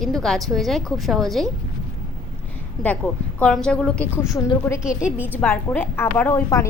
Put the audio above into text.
কিন্তু গাছ হয়ে যায় খুব সহজেই। দেখো করমচাগুলোকে খুব সুন্দর করে কেটে বীজ বার করে আবারও ওই পানি।